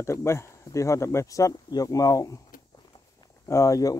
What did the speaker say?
ទៅបេះឧទាហរណ៍ទៅបេះផ្សិតយកមកយក។